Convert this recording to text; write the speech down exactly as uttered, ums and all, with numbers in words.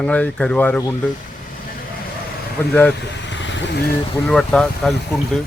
ഞങ്ങളെ ഈ കരുവാരകുണ്ട് പഞ്ചായത്ത് ഈ പുൽവെട്ട, കൽക്കുണ്ട്.